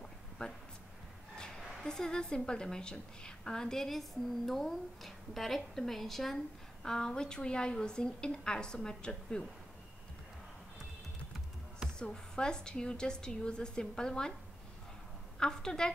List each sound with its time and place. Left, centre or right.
0.4 s a woman's voice: left
12.0 s a woman's voice: centre
15.3 s a woman's voice: centre